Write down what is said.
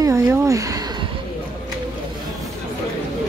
Ой-ой.